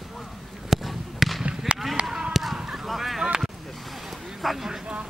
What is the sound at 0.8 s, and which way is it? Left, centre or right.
Basketball bounce, centre.